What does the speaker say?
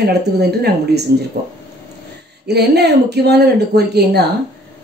நடத்துவது என்று நாங்கள் முடிவு செஞ்சுருக்கோம். இதில் என்ன முக்கியமான ரெண்டு கோரிக்கைன்னா,